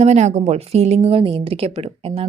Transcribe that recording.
മുതിർന്നവനാകുമ്പോൾ ഫീലിങ്ങുകൾ നിയന്ത്രിക്കപ്പെടും എന്നാണ്.